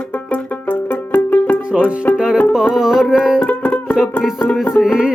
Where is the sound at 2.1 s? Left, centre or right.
Centre.